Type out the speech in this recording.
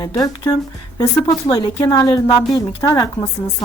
Döktüm ve spatula ile kenarlarından bir miktar akmasını sağladım.